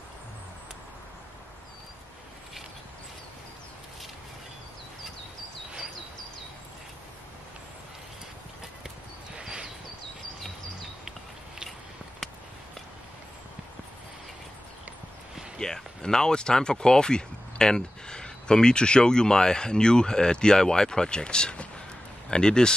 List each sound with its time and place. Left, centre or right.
9.4 s horse: right
15.6 s speech: centre